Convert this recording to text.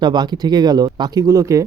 বাকি থেকে গেল। পাখিগুলোকে।